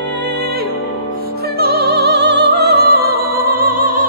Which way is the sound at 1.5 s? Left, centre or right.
Right.